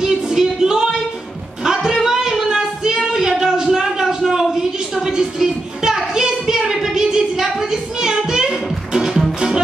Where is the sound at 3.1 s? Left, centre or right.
Centre.